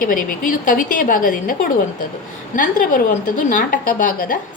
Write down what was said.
ಬರೀಬೇಕು. ಇದು ಕವಿತೆಯ ಭಾಗದಿಂದ ಕೊಡುವಂಥದ್ದು. ನಂತರ ಬರುವಂಥದ್ದು ನಾಟಕ ಭಾಗದ.